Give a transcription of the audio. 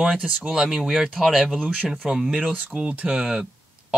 Going to school, I mean, we are taught evolution from middle school to